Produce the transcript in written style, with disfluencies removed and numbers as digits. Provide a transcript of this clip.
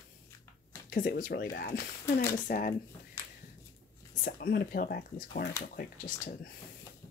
Because it was really bad and I was sad. So I'm going to peel back these corners real quick just to.